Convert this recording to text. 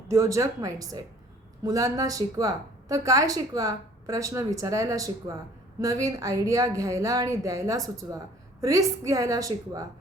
उद्योजक माइंडसेट. मुलांना शिकवा तर काय शिकवा? प्रश्न विचारायला शिकवा, नवीन आयडिया घ्यायला आणि द्यायला सुचवा, रिस्क घ्यायला शिकवा.